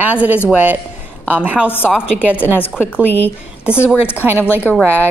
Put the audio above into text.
As it is wet, how soft it gets and as quickly. This is where it's kind of like a rag.